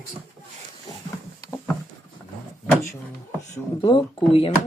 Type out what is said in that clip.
Ну, нічого, все. Блокуємо.